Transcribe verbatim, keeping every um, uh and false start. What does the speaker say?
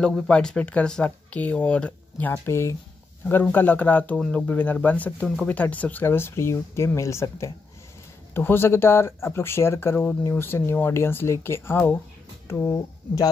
लोग भी पार्टिसिपेट कर सके और यहाँ पे अगर उनका लग रहा तो उन लोग भी विनर बन सकते हैं, उनको भी thirty subscribers free के मिल सकते हैं। तो हो सके तो यार आप लोग शेयर करो, न्यू से न्यू ऑडियंस लेके आओ तो ज़्यादा।